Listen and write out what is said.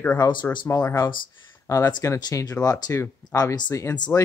House or a smaller house, that's going to change it a lot too. Obviously, insulation.